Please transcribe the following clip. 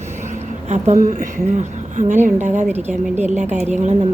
അപ്പം അങ്ങനെ ഉണ്ടാകാതിരിക്കാൻ വേണ്ടി എല്ലാ കാര്യങ്ങളും നമ്മൾ.